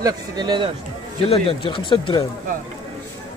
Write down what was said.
لا، ديال la dinde. ديال la dinde ديال 5 دراهم.